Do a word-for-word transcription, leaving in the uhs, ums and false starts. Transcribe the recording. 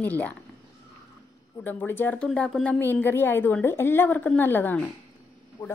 കുടംപുളി ചേർത്തുണ്ടാക്കുന്ന മീൻകറി ആയതുകൊണ്ട് എല്ലാവർക്കും നല്ലതാണ്.